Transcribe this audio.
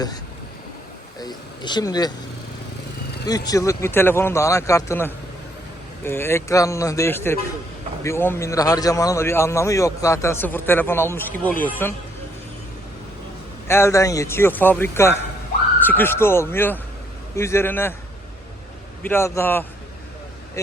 Şimdi 3 yıllık bir telefonun da anakartını, ekranını değiştirip bir 10 bin lira harcamanın da bir anlamı yok. Zaten sıfır telefon almış gibi oluyorsun. Elden geçiyor. Fabrika çıkışlı olmuyor. Üzerine biraz daha.